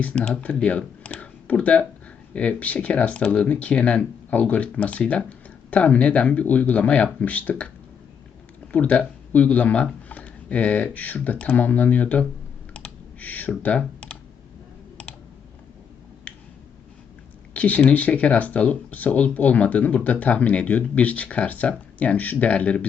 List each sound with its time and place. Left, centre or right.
0.0 s speech: centre
8.7 s speech: centre
12.7 s computer keyboard: centre
17.5 s speech: centre